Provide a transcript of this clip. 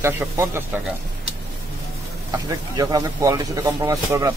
450 টাকা। আসলে যখন আপনি কোয়ালিটির সাথে কম্প্রোমাইজ করবেন।